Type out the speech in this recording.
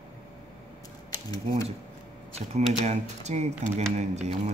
그리고 이제 제품에 대한 특징이 담겨있는 이제 영문.